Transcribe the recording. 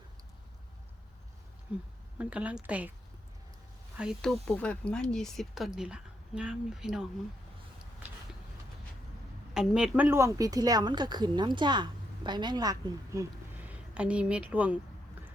มันกำลังแตก ผักอีตู่ปลูกไว้ประมาณ 20 ต้นนี่ล่ะ งามอยู่พี่น้อง อันเม็ดมันร่วงปีที่แล้วมันก็ขึ้นนำจ้า ใบแมงลัก อันนี้เม็ดร่วง